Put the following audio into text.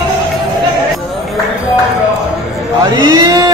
Hari.